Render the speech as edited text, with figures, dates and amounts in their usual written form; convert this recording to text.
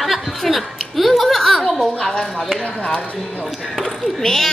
算啦，嗯，好食啊！呢個冇牙嘅，唔話俾你聽，佢牙尖好食。咩？